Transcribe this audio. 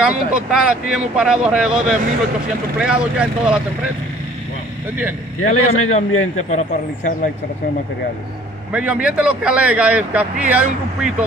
Un total, aquí hemos parado alrededor de 1.800 empleados ya en todas las empresas. ¿Se entiende? ¿Qué alega Medio Ambiente para paralizar la instalación de materiales? Medio Ambiente lo que alega es que aquí hay un grupito.